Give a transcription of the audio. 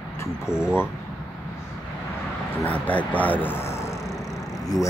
Too poor. They're not backed by the U.S.